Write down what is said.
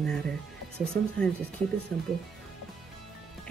Matter. So sometimes just keep it simple.